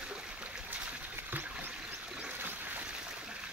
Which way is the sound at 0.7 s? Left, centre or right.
Right.